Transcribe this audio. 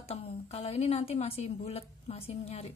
Ketemu. Kalau ini nanti masih bulat, masih nyari.